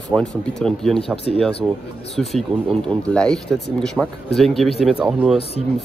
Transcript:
Freund von bitteren Bieren. Ich habe sie eher so süffig und leicht jetzt im Geschmack. Deswegen gebe ich dem jetzt auch nur 7